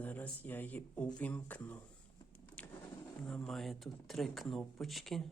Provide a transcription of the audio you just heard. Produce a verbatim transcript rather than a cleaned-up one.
Зараз я її увімкну. Вона має тут три кнопочки.